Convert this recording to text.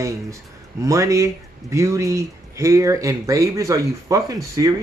Names. Money, beauty, hair, and babies. Are you fucking serious?